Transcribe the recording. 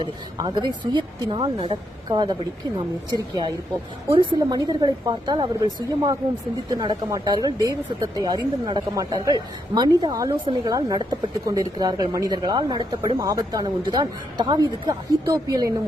ஆகவே சுயத்தினால் நடக்காதபடிக்கு நாம் எச்சரிக்கையாயிருப்போம். ஒரு சில மனிதர்களை பார்த்தால் அவர்கள் சுயமாகவும் சிந்தித்து நடக்க மாட்டார்கள், தேவ சித்தத்தை அறிந்தும் நடக்க மாட்டார்கள். மனித ஆலோசனைகளால் நடத்தப்பட்டுக் கொண்டிருக்கிறார்கள். மனிதர்களால் நடத்தப்படும் ஆபத்தான ஒன்றுதான். தாவீதுக்கு அகித்தோப்பேல் என்னும்